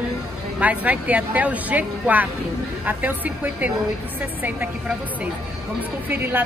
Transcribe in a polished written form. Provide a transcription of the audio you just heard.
Mas vai ter até o G4, até o 58, 60 aqui pra vocês. Vamos conferir lá.